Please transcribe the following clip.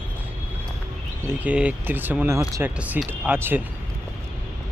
এদিকে 31-এ মনে হচ্ছে একটা সিট আছে।